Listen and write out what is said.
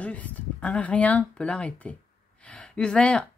Juste, un rien peut l'arrêter. Huvert.